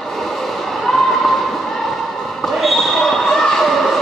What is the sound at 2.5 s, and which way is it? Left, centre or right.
Basketball bounce, centre.